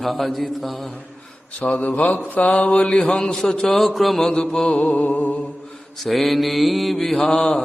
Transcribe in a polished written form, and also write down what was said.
ভাজিতা সদ্ভক্তাবলী Hansa Chakra Madhup সেনী।